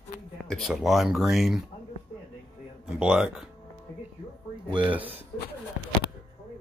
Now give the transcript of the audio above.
It's a lime green and black with